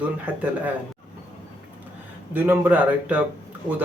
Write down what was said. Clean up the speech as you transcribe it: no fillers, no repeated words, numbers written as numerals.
حتى الآن. 2 নম্বরে আরেকটা।